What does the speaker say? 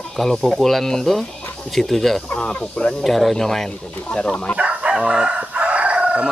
Kalau pukulan tu situ aja. Ah, pukulannya caronyo main. Tadi, caro main. Pertama.